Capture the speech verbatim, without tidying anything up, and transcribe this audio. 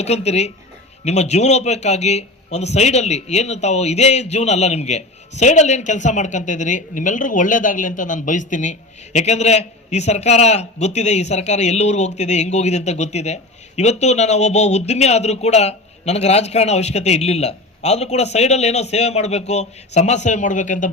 ತಿಳ್ಕೊಂತೀರಿ. ನಿಮ್ಮ ಜೀವನೋಪಾಯಕ್ಕಾಗಿ ಒಂದು ಸೈಡಲ್ಲಿ ಏನು ತಾವು ಇದೇ ಜೀವನ ಅಲ್ಲ ನಿಮಗೆ, ಸೈಡಲ್ಲಿ ಏನು ಕೆಲಸ ಮಾಡ್ಕೊಂತ ಇದ್ದೀರಿ, ನಿಮ್ಮೆಲ್ರಿಗೂ ಒಳ್ಳೇದಾಗಲಿ ಅಂತ ನಾನು ಬಯಸ್ತೀನಿ. ಯಾಕೆಂದರೆ ಈ ಸರ್ಕಾರ ಗೊತ್ತಿದೆ, ಈ ಸರ್ಕಾರ ಎಲ್ಲೂರ್ಗೆ ಹೋಗ್ತಿದೆ, ಹೆಂಗೆ ಹೋಗಿದೆ ಅಂತ ಗೊತ್ತಿದೆ. ಇವತ್ತು ನಾನು ಒಬ್ಬ ಉದ್ಯಮಿ ಆದರೂ ಕೂಡ ನನಗೆ ರಾಜಕಾರಣ ಅವಶ್ಯಕತೆ ಇರಲಿಲ್ಲ. ಆದರೂ ಕೂಡ ಸೈಡಲ್ಲಿ ಏನೋ ಸೇವೆ ಮಾಡಬೇಕು, ಸಮಾಜ ಸೇವೆ ಮಾಡಬೇಕಂತ.